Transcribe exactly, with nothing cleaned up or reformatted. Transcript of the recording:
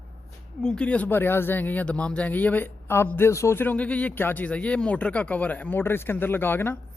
मुमकिन ये सुबह रियाज जाएंगे या दमाम जाएंगे। ये भाई आप सोच रहे होंगे कि ये क्या चीज़ है, ये मोटर का कवर है। मोटर इसके अंदर लगा के ना।